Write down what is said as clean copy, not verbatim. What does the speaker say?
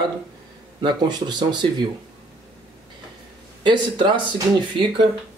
Na construção civil. Esse traço significa